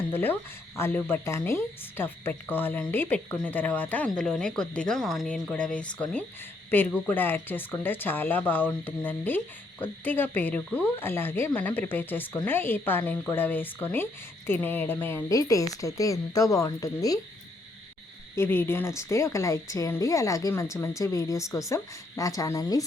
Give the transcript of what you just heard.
అందులో ఆలు బఠానీ స్టఫ్ పెట్టుకోవాలండి. పెట్టుకున్న తర్వాత అందులోనే కొద్దిగా ఆనియన్ కూడా వేసుకొని పెరుగు కూడా యాడ్ చేసుకుంటే చాలా బాగుంటుందండి. కొద్దిగా పెరుగు, అలాగే మనం ప్రిపేర్ చేసుకున్న ఈ పానీని కూడా వేసుకొని తినేయడమే అండి. టేస్ట్ అయితే ఎంతో బాగుంటుంది. ఈ వీడియో నచ్చితే ఒక లైక్ చేయండి. అలాగే మంచి మంచి వీడియోస్ కోసం నా ఛానల్ని.